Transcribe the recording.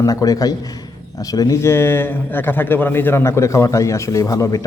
রান্না করে খাই। আসলে নিজে একা থাকলে পরে নিজে রান্না করে খাওয়াটাই আসলে ভালো, বেটার।